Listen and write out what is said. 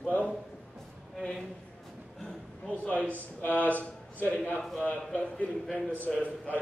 Well, and also setting up, getting vendor certification.